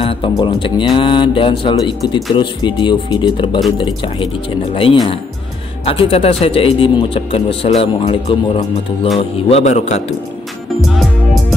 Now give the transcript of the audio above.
Tombol loncengnya dan selalu ikuti terus video-video terbaru dari Cak Hedi Channel lainnya. Akhir kata saya Cak Hedi mengucapkan wassalamualaikum warahmatullahi wabarakatuh.